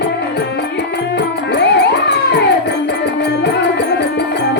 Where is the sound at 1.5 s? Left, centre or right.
Left.